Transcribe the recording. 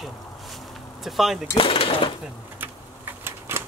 To find the good stuff and.